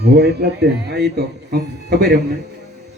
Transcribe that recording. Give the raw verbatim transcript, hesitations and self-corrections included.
હોય એટલે જ તે. હા, એ તો હમ- ખબર અમને.